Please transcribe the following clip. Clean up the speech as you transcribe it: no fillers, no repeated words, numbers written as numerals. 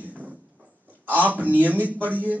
आप नियमित पढ़िए।